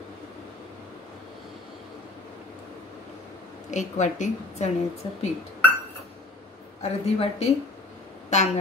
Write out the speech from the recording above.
एक वाटी चण्याचं पीठ, अर्धी वाटी तांदळाचं.